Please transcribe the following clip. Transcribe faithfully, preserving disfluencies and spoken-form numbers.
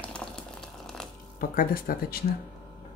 Пока достаточно.